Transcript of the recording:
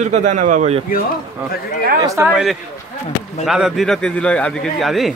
खजुरको दाना बाबा यो। यस्तो मैले राजा दी र तेजीलाई आधी केजी आधी।